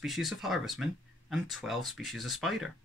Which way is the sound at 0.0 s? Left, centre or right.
Centre.